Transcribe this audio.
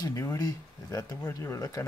Ingenuity? Is that the word you were looking